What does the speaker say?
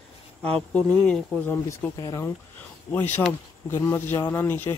आपको नहीं, एक और ज़ॉम्बीज़ को कह रहा हूँ। वही साहब घर मत जाना नीचे।